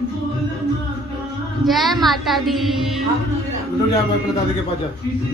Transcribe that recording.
जय माता दी। उधर जा, अपने दादी के पास जा।